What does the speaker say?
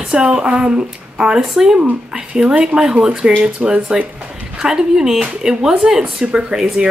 So honestly, I feel like my whole experience was like kind of unique. It wasn't super crazy.